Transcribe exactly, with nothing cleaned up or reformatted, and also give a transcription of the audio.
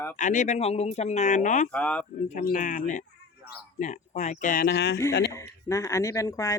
อันนี้เป็นของลุงชำนาญเนาะ ครับ ลุงชำนาญเนี่ย เนี่ยควายแกนะคะตอนนี้นะ อันนี้เป็นควาย